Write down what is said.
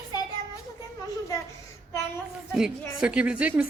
Zaten nasıl sokayım onu da ben nasıl sokacağım? Sökebilecek misin?